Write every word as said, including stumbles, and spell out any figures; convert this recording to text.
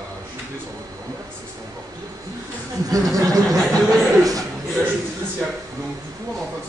Jeter sur votre grand-mère, ce serait encore pire. Que la chute initiale. Donc du coup, on est en train de